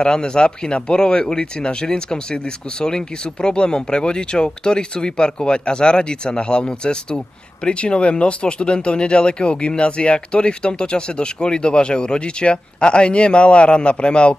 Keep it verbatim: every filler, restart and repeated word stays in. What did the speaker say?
Ranné zápchy na Borovej ulici na žilinskom sídlisku Solinky sú problémom pre vodičov, ktorí chcú vyparkovať a zaradiť sa na hlavnú cestu. Príčinou je množstvo študentov nedalekého gymnázia, ktorí v tomto čase do školy dovážajú rodičia, a aj nie malá ranná premávka.